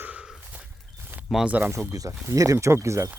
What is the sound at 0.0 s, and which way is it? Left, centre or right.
Horse, right.